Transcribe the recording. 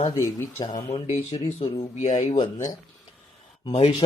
ദേവി ചാമുണ്ടേശ്വരി സ്വരൂപിയായി വന്ന്.